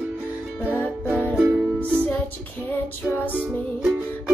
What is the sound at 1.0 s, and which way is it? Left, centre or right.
Music, centre.